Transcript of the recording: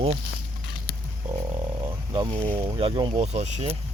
나무 약용버섯이.